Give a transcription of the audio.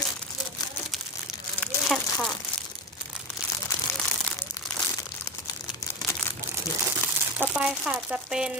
แท็กค่ะ ต่อไปค่ะจะเป็น